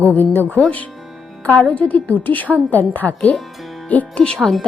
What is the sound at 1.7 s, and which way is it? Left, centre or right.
A woman's voice, left.